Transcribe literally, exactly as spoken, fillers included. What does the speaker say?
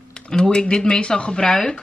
En hoe ik dit meestal gebruik.